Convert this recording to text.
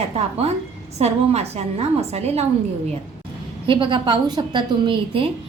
आता आपण सर्व माशांना मसाले लावून घेऊयात. हे बघा, पाहू शकता तुम्ही इथे.